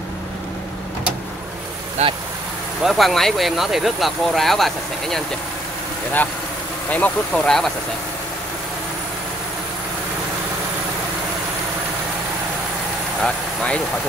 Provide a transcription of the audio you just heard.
Đây, với khoang máy của em nó thì rất là khô ráo và sạch sẽ nha anh chị. Vậy thấy không? Máy móc rất khô ráo và sạch sẽ. Đấy, máy thì khỏi.